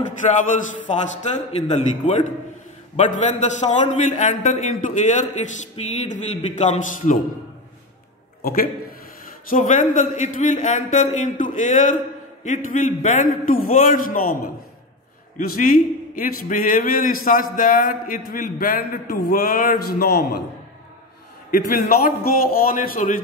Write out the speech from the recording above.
Travels faster in the liquid, but when the sound will enter into air, its speed will become slow. Okay, so when it will enter into air, it will bend towards normal. You see, its behavior is such that it will bend towards normal. It will not go on its original.